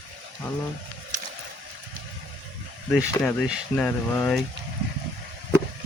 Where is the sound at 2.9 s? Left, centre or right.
Centre.